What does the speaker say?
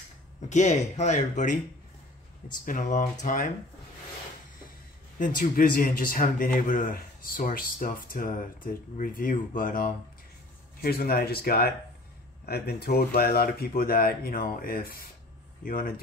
Okay, hi everybody. It's been a long time. Been too busy and just haven't been able to source stuff to review, but here's one that I just got. I've been told by a lot of people that, you know, if you want to